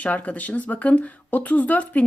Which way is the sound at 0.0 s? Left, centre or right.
Left.